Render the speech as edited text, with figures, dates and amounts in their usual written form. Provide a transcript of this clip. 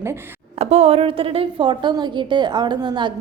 അപ്പോൾ ഓരോരുത്തരുടെയും ഫോട്ടോ നോക്കിയിട്ട് അവിടെ നിന്ന്.